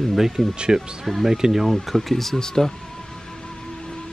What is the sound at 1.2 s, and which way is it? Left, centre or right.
Speech, centre.